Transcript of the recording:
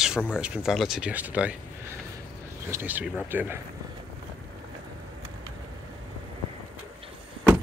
From where it's been valeted yesterday. Just needs to be rubbed in.